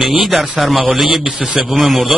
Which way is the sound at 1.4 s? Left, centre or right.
Right.